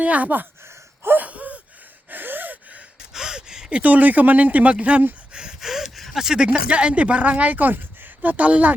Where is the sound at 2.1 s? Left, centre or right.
Right.